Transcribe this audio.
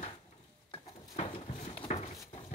(no speech)